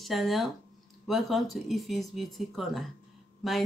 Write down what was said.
Channel. Welcome to Ify's Beauty Corner. My